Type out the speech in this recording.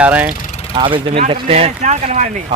आ रहे हैं, आप इनसे मिल सकते हैं।